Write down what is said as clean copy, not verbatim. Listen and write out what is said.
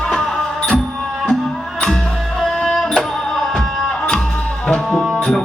ขอบคุณ